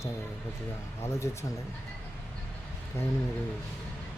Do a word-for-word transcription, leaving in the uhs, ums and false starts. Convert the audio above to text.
కొద్దిగా ఆలోచించండి. ట్రైన్ మీరు.